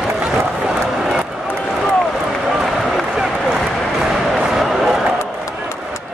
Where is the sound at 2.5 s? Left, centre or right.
Centre.